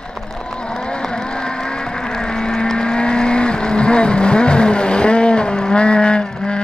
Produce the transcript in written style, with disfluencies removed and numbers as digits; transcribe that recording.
(no speech)